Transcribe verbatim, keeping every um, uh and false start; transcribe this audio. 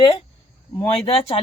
ময়দা চাল।